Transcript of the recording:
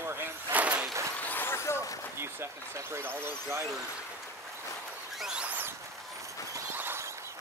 And 5. A few seconds separate all those drivers.